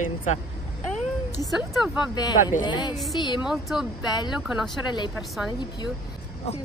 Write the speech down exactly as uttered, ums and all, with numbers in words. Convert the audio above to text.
Eh, di solito va bene. Va bene. Sì, è molto bello conoscere le persone di più.